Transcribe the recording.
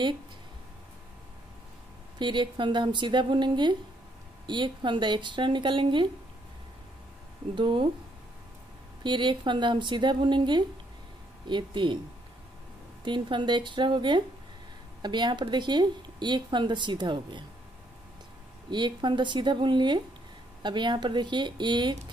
एक, फिर एक फंदा हम सीधा बुनेंगे, एक फंदा एक्स्ट्रा निकालेंगे, दो, फिर एक फंदा हम सीधा बुनेंगे, ये तीन, तीन फंदा एक्स्ट्रा हो गया। अब यहाँ पर देखिए एक फंदा सीधा हो गया, एक फंदा सीधा बुन लिए। अब यहाँ पर देखिए एक।